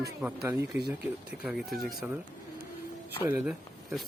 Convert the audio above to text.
Battaniye yıkayacak, tekrar getirecek sanırım. Şöyle de.